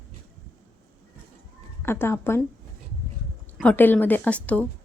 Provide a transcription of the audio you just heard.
आता आपण हॉटेलमध्ये असतो.